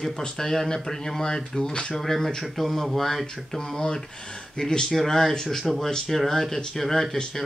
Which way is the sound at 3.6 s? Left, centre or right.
Centre.